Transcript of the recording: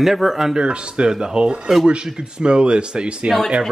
Never understood the whole, I wish you could smell this that you see on every